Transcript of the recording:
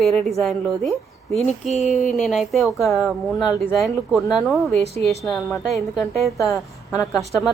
వేరే డిజైన్లోది. దీనికి నేనైతే ఒక 3-4 డిజైన్లు కొన్నాను, వేస్ట్ చేసిన అనమాట. ఎందుకంటే మన కస్టమర్.